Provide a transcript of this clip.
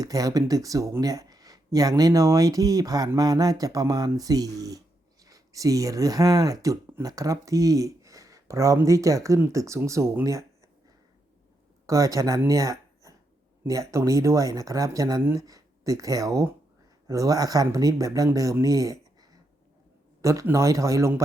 แถวเป็นตึกสูงเนี่ยอย่างน้อยๆที่ผ่านมาน่าจะประมาณ 4 หรือ 5 จุดนะครับที่ พร้อมที่จะขึ้นตึกสูงๆเนี่ย ก็ฉะนั้นเนี่ยตรงนี้ด้วยนะครับ ฉะนั้นตึกแถว หรือว่าอาคารพาณิชย์แบบดั้งเดิมนี่ ลดน้อยถอยลงไป